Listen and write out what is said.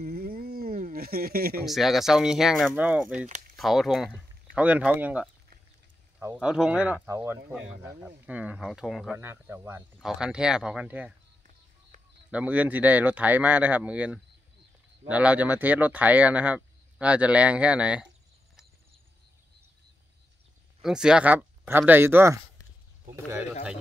ลุงเสือก็เซามีแฮงแล้ว เราไปเผาธง เขาเอิ้นเผาหยังก็ เผาธงเลยเนาะ เผาอันธงนั่นแหละครับ เผาธงครับ หน้าก็จะหว่าน เผาคันแท่ เผาคันแท่ แล้วมื้ออื่นสิได้รถไถมานะครับ มื้ออื่น เดี๋ยวเราจะมาเทสรถไถกันนะครับ ว่าจะแรงแค่ไหน ลุงเสือครับ ขับได้อยู่ตัว ผมเคยรถไถ